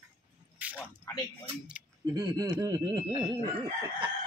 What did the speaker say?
Wah, adek aing.